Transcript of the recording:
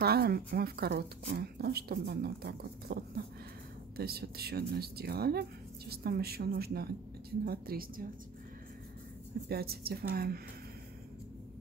Мы в короткую, да, чтобы оно так вот плотно. То есть вот еще одну сделали. Сейчас нам еще нужно 1, 2, 3 сделать. Опять одеваем.